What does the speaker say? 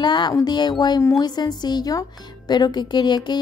Un DIY muy sencillo, pero que quería que